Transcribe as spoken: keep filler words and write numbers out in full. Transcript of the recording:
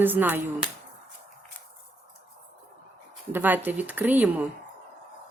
Не знаю. Давайте відкриємо.